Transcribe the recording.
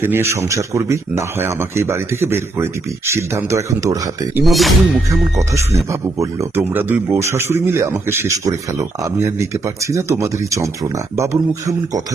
নিয়ে সংসার করবি, না হয় আমাকে এই বাড়ি থেকে বের করে দিবি। সিদ্ধান্ত এখন তোর হাতে। ইমা বেগমের মুখে এমন কথা শুনে বাবু বলল, তোমরা দুই বউ শাশুড়ি মিলে আমাকে শেষ করে ফেলো, আমি আর নিতে পারছি না তোমাদের এই যন্ত্রণা। বাবুর মুখে এমন কথা।